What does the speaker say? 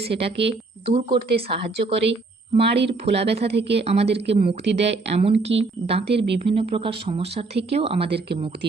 সেটাকে দূর করতে সাহায্য করে। মাড়ির ফোলা ব্যথা থেকে আমাদেরকে মুক্তি দেয়, এমনকি দাঁতের বিভিন্ন প্রকার সমস্যা থেকেও আমাদেরকে মুক্তি।